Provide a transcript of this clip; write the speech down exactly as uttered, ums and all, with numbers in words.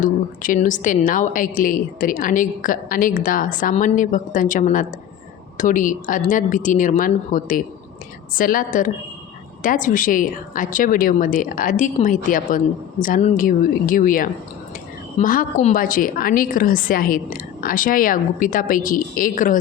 चे नुसते नाव ऐकले तरी अनेक अनेकदा सामान्य भक्तांच्या मनात थोडी अज्ञात भीती निर्माण होते. चला तर त्याच विषयी आजच्या व्हिडिओमध्ये अधिक माहिती आपण जाणून घेऊ घेऊया. महाकुंभाचे अनेक रहस्य आहेत. अशा या गुपितापैकी एक रहस्य.